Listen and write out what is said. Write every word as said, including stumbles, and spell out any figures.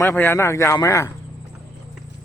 ไหมพญานาคยาวไหมอ่ะ